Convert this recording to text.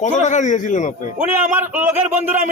কত টাকা দিয়েছিলেন আপনি? উনি আমার লোকের বন্ধুরা।